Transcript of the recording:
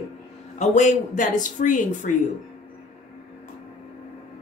A way that is freeing for you.